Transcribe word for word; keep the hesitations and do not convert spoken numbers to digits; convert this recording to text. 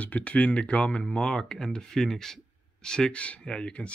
Between the Garmin Marq and the Fenix six, yeah, you can